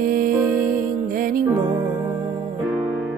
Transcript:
Anymore.